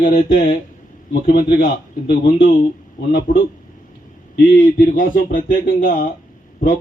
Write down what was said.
గారైతే ముఖ్యమంత్రిగా ఇంతకు ముందు ఉన్నప్పుడు దీనికోసం ప్రత్యేకంగా.